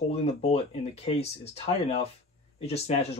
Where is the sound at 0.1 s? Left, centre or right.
Centre.